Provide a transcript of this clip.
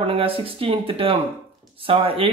பண்ணுங்க? 16th term 7.